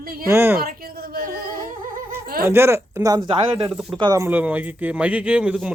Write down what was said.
ம். குறைக்குங்குது பாரு. சரி, இந்த அந்த சாக்லேட் எடுத்து கொடுக்காதாமல மகிக்கும் இதுக்கு.